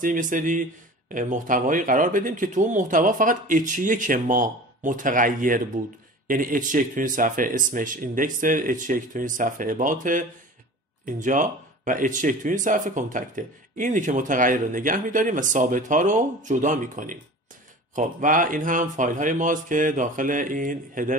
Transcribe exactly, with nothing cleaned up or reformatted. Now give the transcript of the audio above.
یه سری محتوایی قرار بدیم که تو اون محتوا فقط اچ یک ما متغیر بود. یعنی اچ یک تو این صفحه اسمش index، اچ یک تو این صفحه about اینجا و اچ یک تو این صفحه contact. اینی که متغیر رو نگه می‌داریم و ثابت ها رو جدا می‌کنیم. خب، و این هم فایل های ماست که داخل این header.